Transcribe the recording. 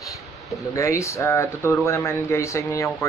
Hello guys, tuturo ko naman guys sa inyo yung chord.